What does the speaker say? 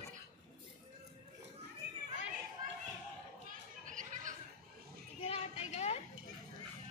इधर आ टाइगर।